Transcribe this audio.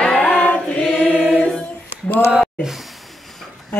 Bon.